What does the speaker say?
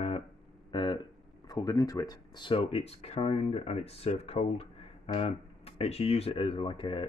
Folded into it. So it's kind, and it's served cold. You use it as like a